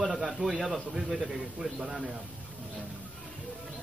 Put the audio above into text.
Atakatoi hapa sogezwa ita keke kule kibanane hapa.